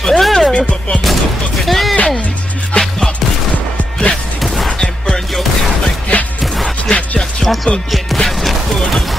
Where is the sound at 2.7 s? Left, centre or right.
Left.